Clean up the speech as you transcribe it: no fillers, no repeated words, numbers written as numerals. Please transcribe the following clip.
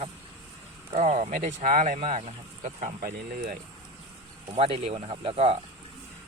ก็ไม่ได้ช้าอะไรมากนะครับ ก็ทำไปเรื่อยๆ ผมว่าได้เร็วนะครับ แล้วก็